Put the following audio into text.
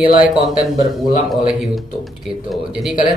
Nilai konten berulang oleh YouTube gitu. Jadi kalian